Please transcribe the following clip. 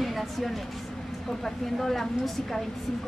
Naciones, compartiendo la música 25.